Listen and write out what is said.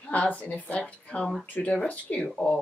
has in effect come to the rescue of